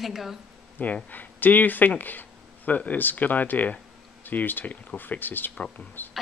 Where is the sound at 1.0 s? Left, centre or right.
Left.